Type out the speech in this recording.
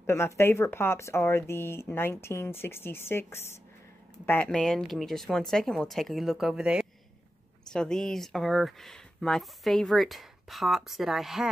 But my favorite Pops are the 1966 Batman. Give me just 1 second. We'll take a look over there. So these are my favorite Pops that I have.